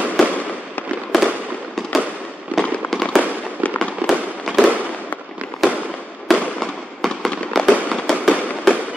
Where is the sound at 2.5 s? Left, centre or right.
Left.